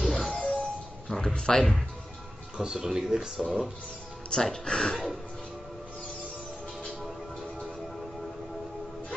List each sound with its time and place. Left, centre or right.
0.0 s music: centre
1.2 s speech: centre
1.6 s speech: centre
2.5 s speech: centre
4.3 s speech: centre
4.9 s speech: centre
6.8 s music: centre